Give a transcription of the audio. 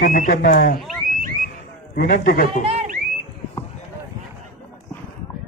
मी त्यांना विनंती करतो.